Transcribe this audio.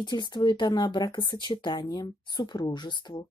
Покровительствует она бракосочетаниям, супружеству.